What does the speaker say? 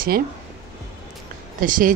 তো সেই।